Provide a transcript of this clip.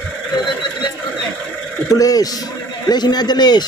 Itu Lis. Lis, ini aja Lis.